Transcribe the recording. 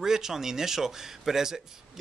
Rich on the initial, but as it